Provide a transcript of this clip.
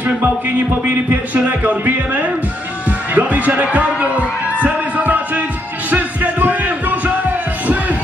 W Małkini pobili pierwszy rekord. Bijemy? Do bicia rekordu. Chcemy zobaczyć wszystkie dłonie w górze!